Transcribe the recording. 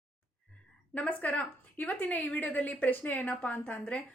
ನಮಸ್ಕಾರ. ಇವತ್ತಿನ ಈ ವಿಡಿಯೋದಲ್ಲಿ ಪ್ರಶ್ನೆ ಏನಪ್ಪಾ ಅಂತ ಅಂದರೆ,